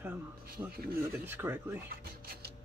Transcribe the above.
Look at this correctly.